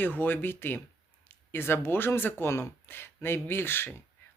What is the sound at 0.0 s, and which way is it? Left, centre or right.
Speech, left.